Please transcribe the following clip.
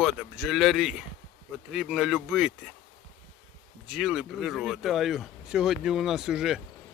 Бджолярі. Потрібно любити бджіли, природу. Вітаю. Сьогодні у нас уже